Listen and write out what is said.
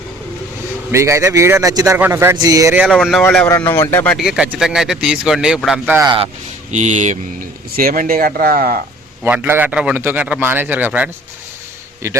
మీకైతే వీడియో నచ్చింది అనుకోండి ఫ్రెండ్స్. ఈ ఏరియాలో ఉన్న వాళ్ళు ఎవరన్నా ఉంటే మట్టుకి ఖచ్చితంగా అయితే తీసుకోండి. ఇప్పుడంతా ఈ సేమండి గట్రా వంటలు గట్రా వండుతూ గట్రా మానేశారు కదా ఫ్రెండ్స్. ఇటు.